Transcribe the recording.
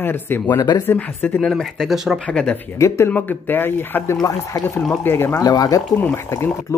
هرسمه. وأنا برسم حسيت ان أنا محتاج اشرب حاجة دافيه، جبت المج بتاعي. حد ملاحظ حاجة في المج يا جماعة؟ لو عجبكم ومحتاجين تطلبوا.